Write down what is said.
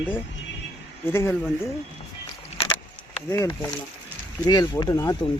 விதைகள் போடலாம். விதைகள் போட்டு நாற்று.